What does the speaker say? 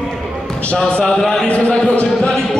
Szansa dla Wisły Zakroczym, Dawid.